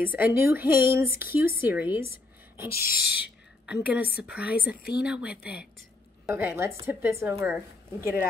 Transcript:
A new Hanes Q series, and shh, I'm gonna surprise Athena with it. Okay, let's tip this over and get it out.